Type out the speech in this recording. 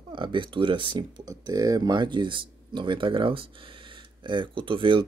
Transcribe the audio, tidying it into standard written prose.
Abertura assim até mais de 90 graus. Cotovelo.